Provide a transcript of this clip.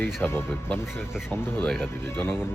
এই স্বাভাবিক, মানুষের একটা সন্দেহ দেখা দিবে, জনগণ।